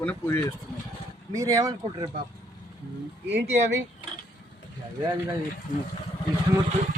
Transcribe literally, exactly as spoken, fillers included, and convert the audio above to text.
పూజ చేస్తున్నాం. మీరు ఏమనుకుంటారు బాబు? ఏంటి అవి? అదే విష్ణు విష్ణుమూర్తి.